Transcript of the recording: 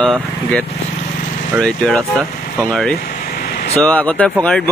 Gate আৰু এইটোৱে ৰাস্তা ফঙাৰী। চ' আগতে ফঙাৰীত।